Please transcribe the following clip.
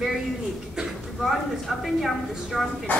Very unique. The volume goes up and down with a strong finish.